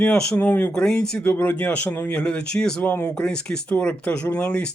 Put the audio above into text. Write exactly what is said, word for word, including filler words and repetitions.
Дня, шановні українці, доброго дня, шановні глядачі. З вами український історик та журналіст.